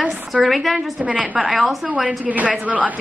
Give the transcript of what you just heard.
So we're gonna make that in just a minute, but I also wanted to give you guys a little update.